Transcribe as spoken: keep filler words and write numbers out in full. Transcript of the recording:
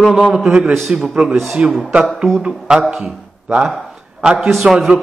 Cronômetro regressivo, progressivo, tá tudo aqui, tá? Aqui são as